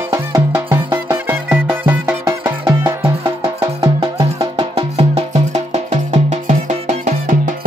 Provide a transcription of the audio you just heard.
(no speech)